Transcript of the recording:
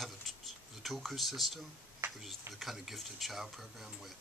Have the Tulku system, which is the kind of gifted child program where